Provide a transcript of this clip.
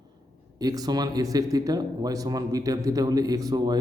X সমান এ sec theta, Y সমান B tan theta হলে এক্স ও ওয়াই।